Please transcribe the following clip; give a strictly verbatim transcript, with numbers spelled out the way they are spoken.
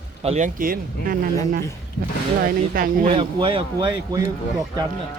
เอาเลี้ยงกิน นั่นนั่นนั่นนะ ร้อยหนึ่งตัง เอากล้วยเอากล้วยเอากล้วยกล้วยดอกจันน่ะ